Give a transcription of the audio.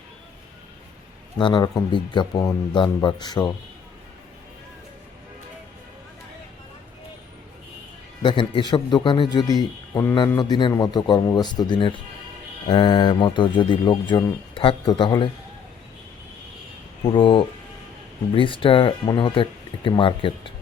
নানা রকম বিজ্ঞাপন, দান বাক্স। দেখেন, এসব দোকানে যদি অন্যান্য দিনের মতো, কর্মব্যস্ত দিনের মতো যদি লোকজন থাকতো, তাহলে পুরো ব্রিজটা মনে হতো একটি মার্কেট।